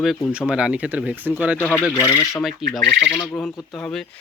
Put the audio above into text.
কোন সময় রানীক্ষেতের ভ্যাকসিন করাইতে হবে, গরমের সময় কি ব্যবস্থাপনা গ্রহণ করতে হবে।